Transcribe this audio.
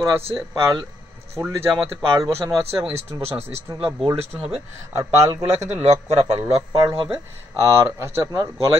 করা আছে, pearl fully জামাতে পার্ল বসানো আছে এবং স্টোন বসানো আছে। স্টোনগুলো বোল্ড স্টোন হবে, আর পার্লগুলো কিন্তু লক করা pearl, lock pearl হবে। আর হচ্ছে আপনার গলায়।